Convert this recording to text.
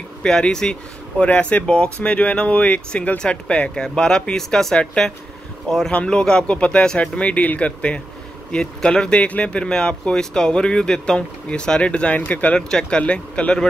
प्यारी सी। और ऐसे बॉक्स में जो है ना वो एक single set pack है, 12 पीस का सेट है। और हम लोग आपको पता है सेट में ही डील करते हैं। ये कलर देख लें, फिर मैं आपको इसका ओवरव्यू देता हूँ। ये सारे डिज़ाइन के कलर चेक कर लें, कलर।